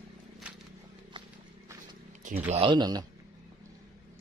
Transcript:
Thuyền lỡ nè nè.